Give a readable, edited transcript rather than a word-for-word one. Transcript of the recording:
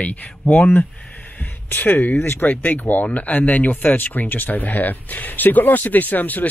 One, two, this great big one, and then your third screen just over here. So you've got lots of this sort of